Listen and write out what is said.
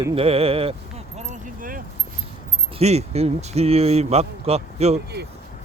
네. 걸어오신 거예요? 김치의 맛과 여기.